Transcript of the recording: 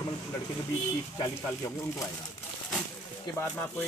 लड़के जो 20, 30, 40 साल के होंगे उनको आएगा। इसके बाद में आपको।